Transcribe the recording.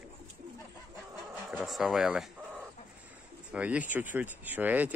Красавелы. Своих чуть-чуть, еще эти.